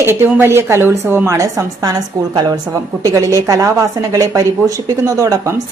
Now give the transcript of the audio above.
ഏറ്റവും വലിയ കലോത്സവമാണ് സംസ്ഥാന സ്കൂൾ കലോത്സവം. കുട്ടികളിലെ കലാവാസനകളെ പരിപോഷിപ്പിക്കുന്നതോടൊപ്പം.